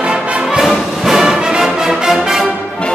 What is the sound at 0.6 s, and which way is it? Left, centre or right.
Music, centre.